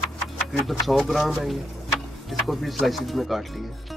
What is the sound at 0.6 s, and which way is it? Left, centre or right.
Speech, centre.